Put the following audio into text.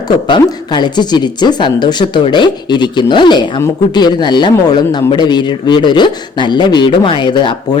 ക്കൊപ്പം കളിച്ച് ചിരിച്ച് സന്തോഷത്തോടെ ഇരിക്കുന്നു അല്ലേ? അമ്മുക്കുട്ടി ഒരു നല്ല മോളും നമ്മുടെ വീടൊരു നല്ല വീടുമായത് അപ്പോൾ.